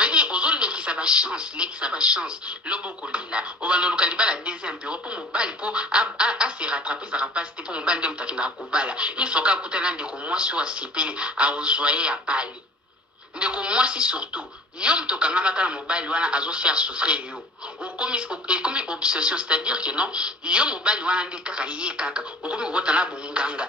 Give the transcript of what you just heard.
Veut dire ozolekisa bachance, lekisa bachance, lobi okolela, obanda oluka libala deuxième bureau, mpo mobali mpo ase rattrape ezalaka mpasi te, mpo mobali nde moto akendaka kobala. Il faut ka akutana ndeko mwasi oyo asepeli, akozwa ye, abali. Ndeko mwasi, surtout yo moto okangamaka na mobali wana, azofaire souffrir yo, ekomi obsession, c'est-à-dire que non, yo mobali wana nde kaka ye kaka, okomi kokota na bonganga.